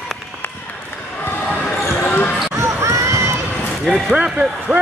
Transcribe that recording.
You're gonna trap it. Trap.